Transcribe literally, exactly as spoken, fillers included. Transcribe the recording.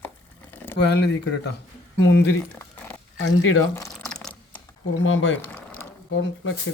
പാനിൽ തീക്കിട്ടാ മുന്തിരി, അണ്ടിടാം, ഉറുമാമ്പഴം, കോൺഫ്ലെക്സ്.